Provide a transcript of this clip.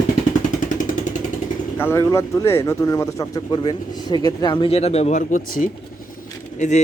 কালারগুলো তুলে নতুনের মতো চকচক করবেন। সেক্ষেত্রে আমি যেটা ব্যবহার করছি, এই যে।